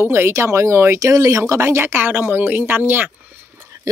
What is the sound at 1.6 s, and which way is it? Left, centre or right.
Speech, right.